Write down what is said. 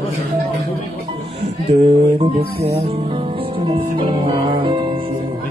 De l'aube claire jusqu'à la fin du jour.